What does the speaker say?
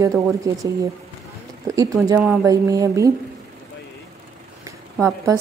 तो और क्या चाहिए। तो इतू जावां भाई मैं अभी वापस।